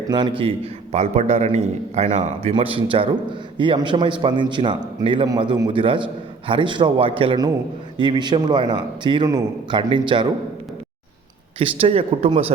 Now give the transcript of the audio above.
యత్నానికి పాల్పడ్డారని ఆయన విమర్శించారు. ఈ అంశమై స్పందించిన నీలం మధు ముదిరాజ్ హరీష్ రావు వ్యాఖ్యలను, ఈ విషయంలో ఆయన తీరును ఖండించారు. కిష్టయ్య కుటుంబ.